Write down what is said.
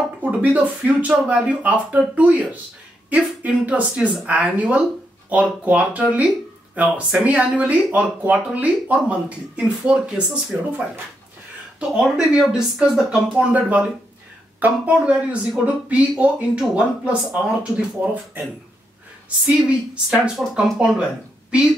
What would be the future value after 2 years if interest is annual or quarterly, semi-annually or quarterly or monthly? In four cases we have to find out. So already we have discussed the compounded value. Compound value is equal to PO into 1 plus R to the power of N. CV stands for compound value.